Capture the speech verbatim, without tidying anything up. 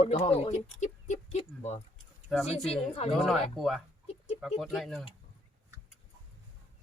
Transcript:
ก็ห้องอยู่จิ๊บจิ๊บจิ๊บจิ๊บบ่ แต่มันสิตัวหน่อยกลัว ปรากฏหน่อยหนึง